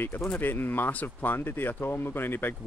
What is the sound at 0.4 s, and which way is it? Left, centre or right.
Speech, left.